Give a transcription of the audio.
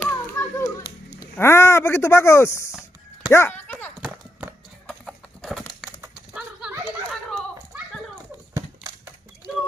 Ah, begitu bagus. Ya.